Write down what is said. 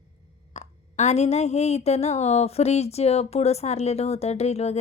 आणि ना हे इथं ना फ्रीज पुढं सारलेलं होतं, ड्रिल वगैरे.